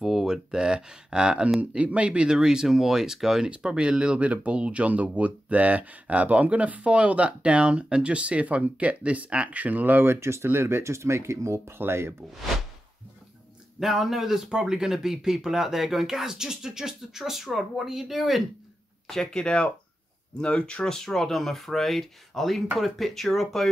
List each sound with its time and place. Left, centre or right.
0.0 s speech: centre; by 12.1 s right
13.7 s speech: centre
19.0 s speech: centre